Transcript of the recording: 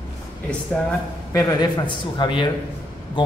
Está PRD Francisco Javier.